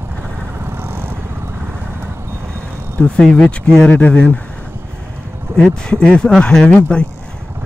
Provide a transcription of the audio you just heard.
To see which gear it is in. It is a heavy bike.